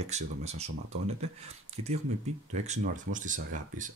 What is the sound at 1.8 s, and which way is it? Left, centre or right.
Speech, right.